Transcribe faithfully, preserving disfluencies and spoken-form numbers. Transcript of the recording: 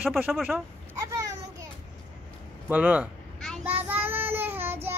বসো বসো বসো। বলো না। বাবা মানে।